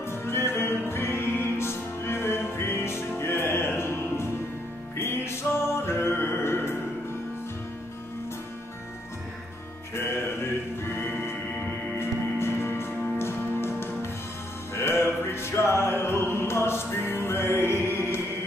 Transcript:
Live in peace, live in peace again. Peace on earth, can it be? Every child must be made.